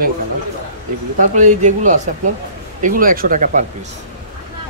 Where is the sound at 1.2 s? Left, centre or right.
Right.